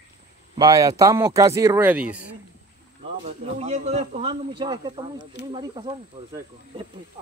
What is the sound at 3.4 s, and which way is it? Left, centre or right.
Speech, right.